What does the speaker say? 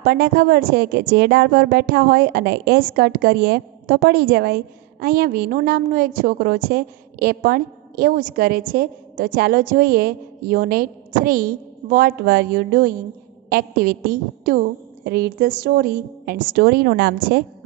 આપણને ખબર છે કે જે ડાળ પર બેઠા હોય અને એ જ કટ કરીએ તો પડી જવાય. અહીંયા વિનુ નામનો એક છોકરો છે, એ પણ એવું જ કરે છે. તો ચાલો જોઈએ Unit 3, "What were you doing?" Activity 2, read the story, and સ્ટોરીનું નામ છે.